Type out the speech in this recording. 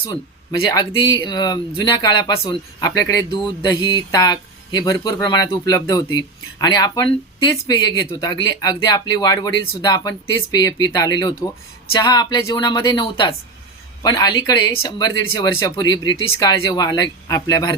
म्हणजे अगदी जुन्या काळापासून आपल्याकडे दूध, दही, ताक हे भरपूर प्रमाणात उपलब्ध होते आणि आपण तेच पेय घेत होतो. अगदी अगदी आपले वाडवडीलसुद्धा आपण तेच पेय पित आलेलो होतो. चहा आपल्या जीवनामध्ये नव्हताच. पण अलीकडे 100-150 वर्षापूर्वी ब्रिटिश काळ जेव्हा आला आपल्या भारत.